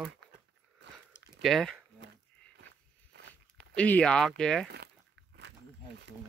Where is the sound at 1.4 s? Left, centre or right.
Centre.